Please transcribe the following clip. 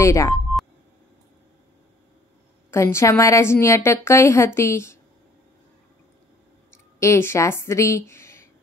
ઘનશ્યામ મહારાજની અટક કઈ હતી? એ શાસ્ત્રી.